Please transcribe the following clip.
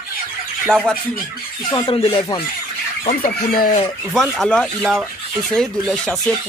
La voiture, ils sont en train de les vendre. Comme c'est pour les vendre, alors il a essayé de les chasser.